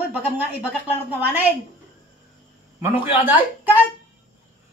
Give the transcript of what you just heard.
Ibagam nga, ibagak lang nga wanain. Manok yung aday? Kahit!